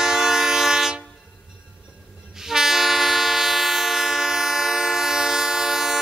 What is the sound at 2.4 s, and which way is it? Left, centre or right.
Train, centre.